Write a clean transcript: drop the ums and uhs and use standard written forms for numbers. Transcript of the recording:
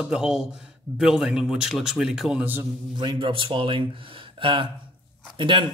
up the whole building, which looks really cool. And there's some raindrops falling. And then